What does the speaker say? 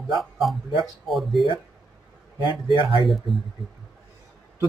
The complex और their high electronegativity. तो।